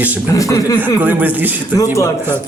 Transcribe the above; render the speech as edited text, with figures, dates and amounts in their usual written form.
Коли ми зліші, тоді Ну так.